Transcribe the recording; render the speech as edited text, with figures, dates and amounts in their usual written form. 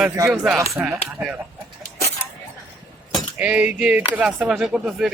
কি অবস্থা? এই যে রাস্তা বাসা করতেছে।